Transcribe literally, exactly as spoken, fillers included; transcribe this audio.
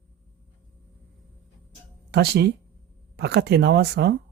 다시 바깥에 나와서.